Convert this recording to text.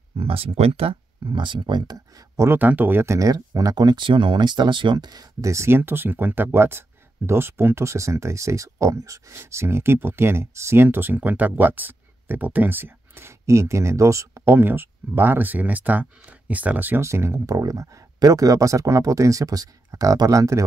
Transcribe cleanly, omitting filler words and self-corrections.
más 50 más 50. Por lo tanto, voy a tener una conexión o una instalación de 150 watts, 2.66 ohmios. Si mi equipo tiene 150 watts de potencia y tiene 2 ohmios, va a recibir esta instalación sin ningún problema. Pero ¿qué va a pasar con la potencia? Pues a cada parlante le